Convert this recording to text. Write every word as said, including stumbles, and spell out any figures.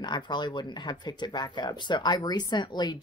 I probably wouldn't have picked it back up. So I recently